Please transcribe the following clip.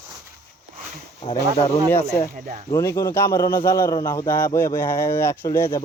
আর এমন রুনি আছে, রুনি কোনো কামের না জ্বালার না, হুদা বয়ে বয়ে 100 লিয়ে যায়।